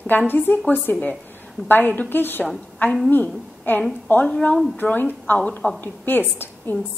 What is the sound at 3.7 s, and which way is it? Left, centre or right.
A woman's voice, left.